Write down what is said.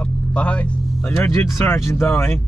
Rapaz. Hoje é o dia de sorte então, hein?